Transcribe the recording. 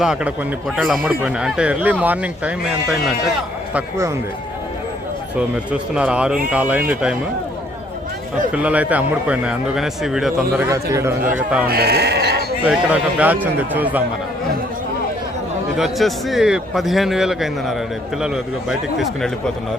అక్కడ కొన్ని పొట్టేళ్ళు అమ్ముడుపోయినాయి. అంటే early morning time ఎంత అయిందంటే తక్కువే ఉంది. సో మీరు చూస్తున్నారు, 6:15 అయింది టైము. పిల్లలు అయితే అమ్ముడుపోయినాయి, అందుకనేసి వీడియో తొందరగా తీయడం జరుగుతూ ఉండేది. సో ఇక్కడ ఒక బ్యాచ్ ఉంది, చూద్దాం మనం. ఇది వచ్చేసి 15,000కు అయిందన్నారండి. పిల్లలు అదిగో బయటికి తీసుకుని వెళ్ళిపోతున్నారు.